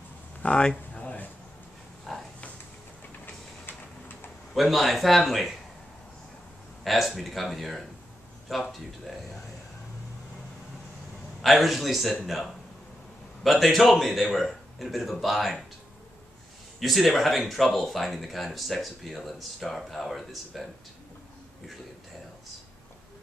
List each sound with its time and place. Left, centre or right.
0.4 s a sound: left
2.1 s a sound: centre
4.6 s speech: centre
6.8 s speech: centre
11.4 s speech: centre
16.8 s speech: centre